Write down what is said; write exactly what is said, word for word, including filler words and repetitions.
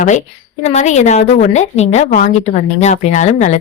இந்த மாதிரி ஏதாவது ஒண்ணு நீங்க வாங்கிட்டு வந்தீங்க அப்படின்னாலும் நல்லது.